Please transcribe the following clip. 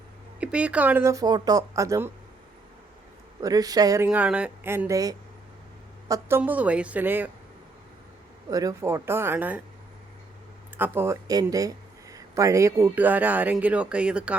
ഇപ്പോൾ ഈ കാണുന്ന ഫോട്ടോ അതും ഒരു ഷെയറിംഗ് ആണ്. എന്റെ 19 വയസ്സിലെ ഒരു ഫോട്ടോ ആണ്. അപ്പോൾ എന്റെ പഴയ കൂട്ടുകാരാരെങ്കിലുമൊക്കെ ഇത്.